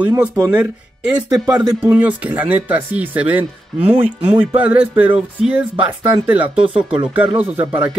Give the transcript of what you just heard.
Pudimos poner este par de puños que la neta sí se ven muy muy padres, pero sí es bastante latoso colocarlos, o sea, para qué.